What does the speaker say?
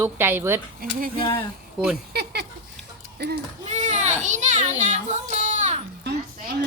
ตกใจเบิด คุณ แม่อีน่านะพวกน้อง